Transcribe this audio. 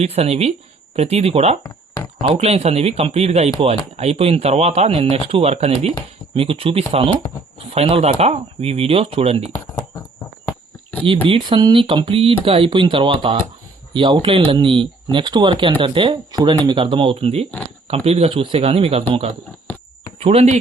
Beads అనేవి ప్రతిదీ కూడా అవుట్లైన్స్ అనేవి కంప్లీట్గా అయిపోవాలి. అయిపోయిన తర్వాత నేను నెక్స్ట్ వర్క్ అనేది మీకు చూపిస్తాను. ఫైనల్ దాకా ఈ వీడియో చూడండి. ఈ బీడ్స్ అన్నీ కంప్లీట్గా అయిపోయిన తర్వాత ఈ అవుట్లైన్లన్నీ నెక్స్ట్ వర్క్ ఏంటంటే చూడండి, మీకు అర్థమవుతుంది. కంప్లీట్గా చూస్తే కానీ మీకు అర్థం కాదు. చూడండి.